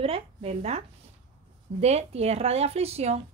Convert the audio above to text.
¿Verdad? De tierra de aflicción.